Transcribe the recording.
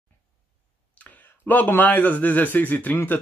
Logo mais às 16h30